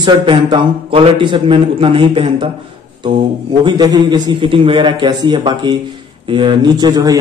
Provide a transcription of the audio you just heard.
Shirt पहनता हूँ, collar T shirt मैं उतना नहीं पहनता, तो वो भी देखेंगे कि इसकी फिटिंग वगैरह कैसी है। बाकी नीचे जो है।